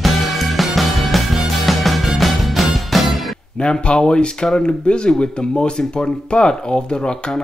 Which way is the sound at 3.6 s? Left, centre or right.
Left.